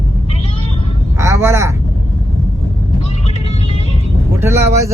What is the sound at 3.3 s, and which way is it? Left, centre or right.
Vehicle, centre.